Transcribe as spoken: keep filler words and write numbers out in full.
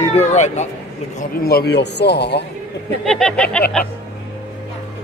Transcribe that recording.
You do it right, not Wingardium Leviosa.